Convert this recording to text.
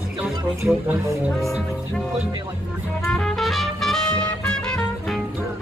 Like you could pay like.